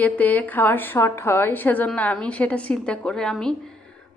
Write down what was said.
এতে খাওয়ার শর্ট হয়, সেজন্য আমি সেটা চিন্তা করে আমি।